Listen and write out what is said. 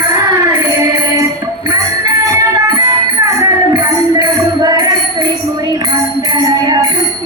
வந்தன சுபரத்தை குறி வந்தனய.